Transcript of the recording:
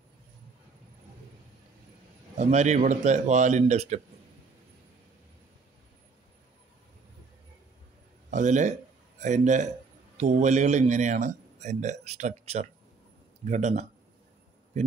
അതുമാതിരി ഇവിടുത്തെ വാലിന്റെ സ്റ്റെപ്പ്, അതിൽ അതിന്റെ തൂവലുകൾ ഇങ്ങനെയാണ് അതിന്റെ സ്ട്രക്ചർ, ഘടന.